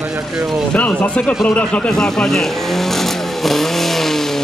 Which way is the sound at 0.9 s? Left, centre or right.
Left.